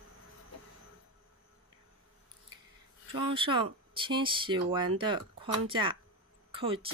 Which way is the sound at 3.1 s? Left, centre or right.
Centre.